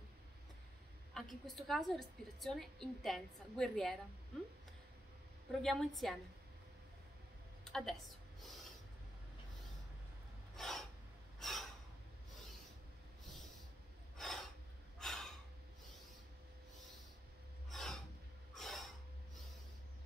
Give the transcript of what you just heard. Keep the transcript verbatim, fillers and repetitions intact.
Anche in questo caso respirazione intensa, guerriera. Mm? Proviamo insieme. Adesso.